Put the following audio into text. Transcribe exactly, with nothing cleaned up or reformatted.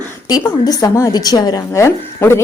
தீபா வந்து செம அதிர்ச்சி ஆகுறாங்க. உடனே.